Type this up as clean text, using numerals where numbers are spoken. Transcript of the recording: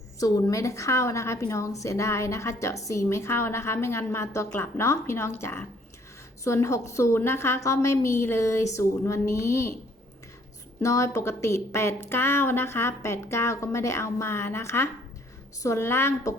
0ไม่ได้เข้านะคะ พี่น้องเสียดายนะคะ เจาะ4ไม่เข้านะคะ ไม่งั้นมาตัวกลับเนาะพี่น้องจ๋า ส่วน 60 นะคะก็ไม่มีเลย0วันนี้ น้อยปกติ 89 นะคะ 89 ก็ไม่ได้เอามานะคะ ส่วนล่างปก